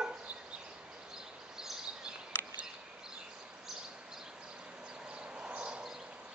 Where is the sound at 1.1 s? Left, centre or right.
Centre.